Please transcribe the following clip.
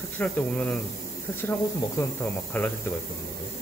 색칠할 때 보면은 색칠하고서 먹선타가 막 갈라질 때가 있거든요.